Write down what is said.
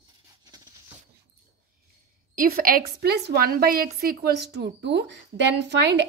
If x plus 1 by x equals to 2, then find